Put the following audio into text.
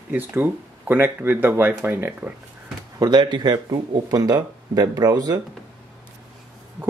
Is to connect with the Wi-Fi network. For that you have to open the web browser, go